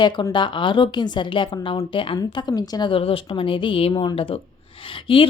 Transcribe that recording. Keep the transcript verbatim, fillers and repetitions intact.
లేకుండా, ఆరోగ్యం సరి లేకుండా ఉంటే అంతకు మించిన దురదృష్టం అనేది ఏమీ ఉండదు. ఈ.